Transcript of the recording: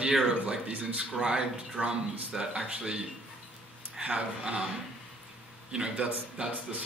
Idea of like these inscribed drums that actually have, you know, that's the